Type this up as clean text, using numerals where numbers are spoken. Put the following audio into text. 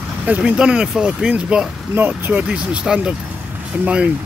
It's been done in the Philippines, but not to a decent standard, in my